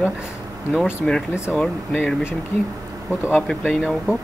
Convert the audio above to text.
Notes, merit list और नए admission की हो तो आप अप्लाई now को।